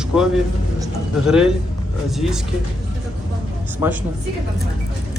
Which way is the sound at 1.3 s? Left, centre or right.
Centre.